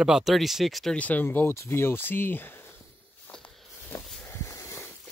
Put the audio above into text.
About 36, 37 volts VOC.